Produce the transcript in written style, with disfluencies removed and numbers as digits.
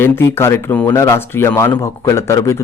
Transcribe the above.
ಜಯಂತಿ ಕಾರ್ಯಕ್ರಮವನ್ನು ರಾಷ್ಟ್ರೀಯ ಮಾನವ ಹಕ್ಕುಗಳ ತರಬೇತು.